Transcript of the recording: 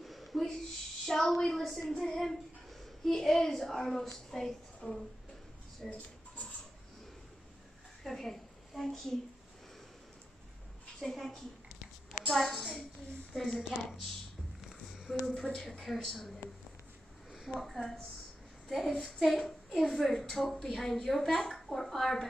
Shall we listen to him? He is our most faithful servant. Okay. Thank you. Say thank you. But there's a catch. We will put a curse on them. What curse? That if they ever talk behind your back or our back,